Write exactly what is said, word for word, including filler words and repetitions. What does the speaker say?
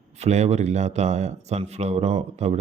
Flavour ഇല്ലാത്ത സൺഫ്ലവറോ തവിട്.